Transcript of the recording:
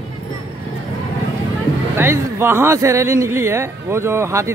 Guys वहाँ से rally निकली है, वो जो हाथी।